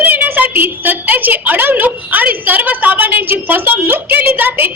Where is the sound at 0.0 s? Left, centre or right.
Right.